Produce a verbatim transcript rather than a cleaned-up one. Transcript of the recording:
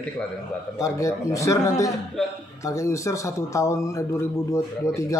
Target user nanti, target user satu tahun eh, dua ribu dua puluh tiga.